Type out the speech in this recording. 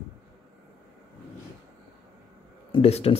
Distance.